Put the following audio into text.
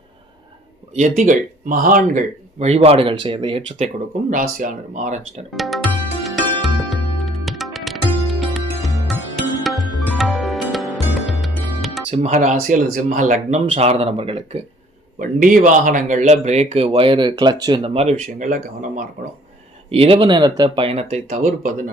யதிகள், மகான்கள் வழிபாடுகள் செய்வது ஏற்றத்தை கொடுக்கும். ராசியா நிறம் ஆரஞ்சு நிறம். சிம்ம ராசி அல்லது சிம்ம லக்னம் சார்ந்த நபர்களுக்கு வண்டி வாகனங்களில் brake, wire, clutch இந்த மாதிரி விஷயங்களில் கவனமாக இருக்கணும். இரவு நேரத்தை பயணத்தை தவிர்ப்பது.